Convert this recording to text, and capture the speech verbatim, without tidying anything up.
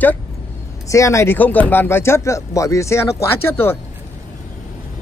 Chất. Xe này thì không cần bàn về chất, bởi vì xe nó quá chất rồi.